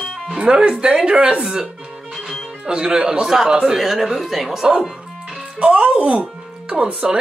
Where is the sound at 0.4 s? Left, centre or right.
Right; by 4.6 s centre.